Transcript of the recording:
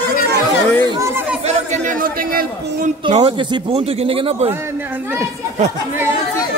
Sí. Pero que me anoten el punto. No, es que sí, punto. ¿Y quién es que no, pues?